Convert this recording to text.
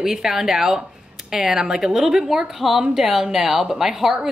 We found out, and I'm like a little bit more calmed down now, but my heart was